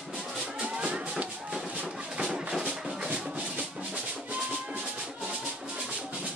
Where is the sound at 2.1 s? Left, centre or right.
Centre.